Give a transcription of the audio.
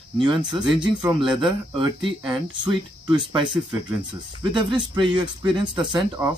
Nuances ranging from leather, earthy and sweet to spicy fragrances. With every spray, you experience the scent of